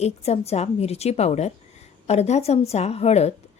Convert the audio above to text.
1 चमचा मिरची पावडर, अर्धा चमचा हळद.